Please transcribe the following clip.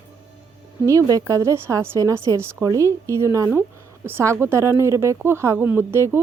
ನೀವು ಬೇಕಾದರೆ ಸಾಸಿವೆನ ಸೇರಿಸ್ಕೊಳ್ಳಿ. ಇದು ನಾನು ಸಾಗು ಥರನೂ ಇರಬೇಕು ಹಾಗೂ ಮುದ್ದೆಗೂ.